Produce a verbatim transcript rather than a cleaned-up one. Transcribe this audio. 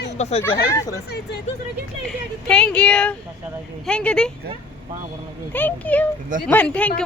बसायचं आहे दुसरं. Thank you, thank you the, thank you म्हण, thank you.